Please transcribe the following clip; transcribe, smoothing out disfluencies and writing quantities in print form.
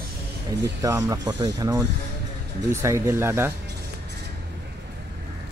এই দিকটা আমরা ফটো, এখানেও দুই সাইডের ল্যাডার।